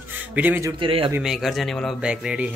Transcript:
Video में जुड़ते रहे। अभी मैं घर जाने वाला हूँ, बैग रेडी है।